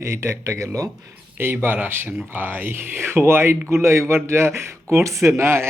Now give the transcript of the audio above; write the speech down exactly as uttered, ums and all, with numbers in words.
এইটা একটা গেল। এইবার আসেন ভাই, হোয়াইটগুলো এবার যা করছে না।